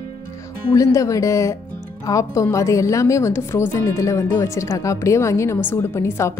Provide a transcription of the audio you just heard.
உளுந்த வடை, ஆப்பம் அது எல்லாமே வந்து ஃப்ரோசன் இதில் வந்து வச்சுருக்காங்க. அப்படியே வாங்கி நம்ம சூடு பண்ணி சாப்பிடலாம்.